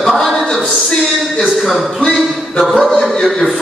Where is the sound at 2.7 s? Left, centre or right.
Left.